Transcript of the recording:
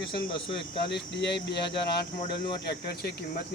241 D I, 2008 મોડલનું આ tractor છે. કિંમતની